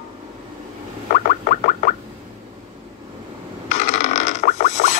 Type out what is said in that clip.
(no speech)